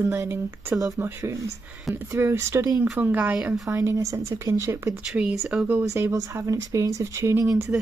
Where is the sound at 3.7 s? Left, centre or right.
Right.